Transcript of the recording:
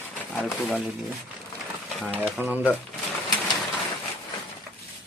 আর একটু বালি দিয়ে। হ্যাঁ, এখন আমরা।